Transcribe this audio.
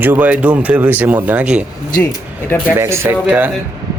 জুবাই দুম ফেব্রিক্সের মধ্যে নাকি? জি, এটা ব্যাক সাইডটা।